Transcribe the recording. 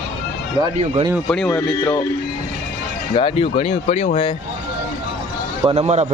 ગાડીઓ ઘણી પડ્યું હે મિત્રો, ગાડીઓ ઘણી પડ્યું હે, પણ અમારા.